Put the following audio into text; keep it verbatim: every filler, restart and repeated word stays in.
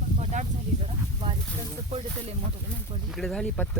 दाट झाली जरा बारीक, त्यांचं पडले तर लय मोठं नाही पडले. इकडे झाली पत्त.